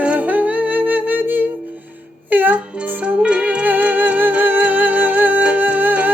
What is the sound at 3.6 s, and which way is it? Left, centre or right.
Music, right.